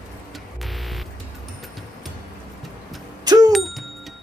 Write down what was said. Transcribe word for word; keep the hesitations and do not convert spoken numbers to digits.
Two.